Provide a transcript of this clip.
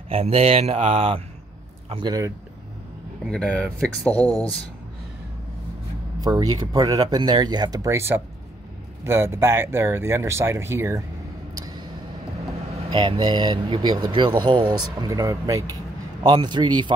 And then I'm gonna fix the holes for where you can put it up in there. You have to brace up the back there, the underside of here, and then you'll be able to drill the holes. I'm gonna make on the 3D.